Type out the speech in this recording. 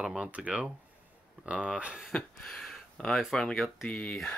A month ago, I finally got the